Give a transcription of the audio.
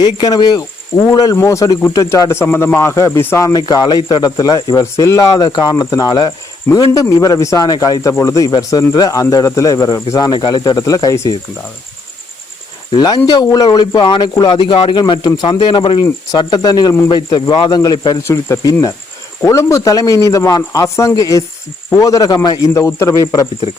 ஏற்கனவே ஊழல் மோசடி குற்றச்சாட்டு சம்பந்தமாக விசாரணைக்கு அழைத்த இடத்துல இவர் செல்லாத காரணத்தினால மீண்டும் இவரை விசாரணைக்கு அழைத்த பொழுது இவர் சென்ற அந்த இடத்துல இவர் விசாரணைக்கு அழைத்த இடத்துல கைது செய்திருக்கின்றார்கள். லஞ்ச ஊழல் ஒழிப்பு ஆணைக்குழு அதிகாரிகள் மற்றும் சந்தேக நபர்களின் சட்டத்தரணிகள் முன்வைத்த விவாதங்களை பரிசீலித்த பின்னர் கொழும்பு தலைமை நீதவான் அசங்க எஸ் போதரகம இந்த உத்தரவை பிறப்பித்திருக்கிறார்.